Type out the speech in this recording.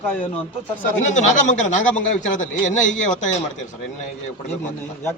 ಏನು ಅಂತ ಸರ್ಕಾರ. ಇನ್ನೊಂದು ನಾಗಮಂಗಲ ವಿಚಾರದಲ್ಲಿ ಎನ್ಐಗೆ ಒತ್ತಾಯ ಮಾಡ್ತೀರಿ ಸರ್, ಎನ್ಐಗೆ ಕೊಡಬೇಕು ಅಂತ. ಯಾಕೆ?